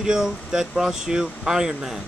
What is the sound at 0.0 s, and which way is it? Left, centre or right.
Speech, centre.